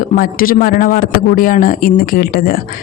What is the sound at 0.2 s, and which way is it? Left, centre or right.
A woman's voice, left.